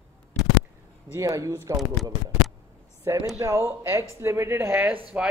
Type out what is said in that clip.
जी हाँ, use count होगा बेटा। 7 पे आओ, x limited has 5।